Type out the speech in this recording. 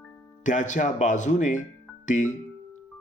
त्याच्या बाजूने ती.